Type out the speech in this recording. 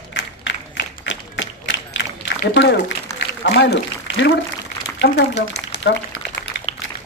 ఇప్పుడు అమ్మాయిలు మీరు కూడా come come come come.